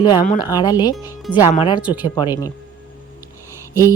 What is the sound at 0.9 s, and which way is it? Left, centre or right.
Speech, centre.